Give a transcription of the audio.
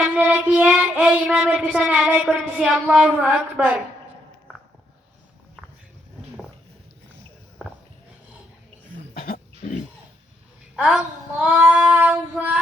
সামনে রাখিয়ে এই ইমামের পিছনে আদায় করতেছি। আল্লাহু আকবার। আল্লাহু।